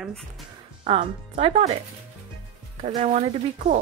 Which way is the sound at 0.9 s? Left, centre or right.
Right.